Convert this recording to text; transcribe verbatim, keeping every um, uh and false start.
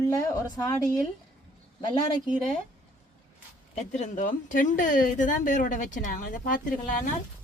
உள்ள ஒரு சாடியில் வல்லாரைக்கீரை வச்சிருந்தோம். ரெண்டு இதுதான் பேரோட வச்சு நாங்கள் இதை பார்த்துருக்கலானால்.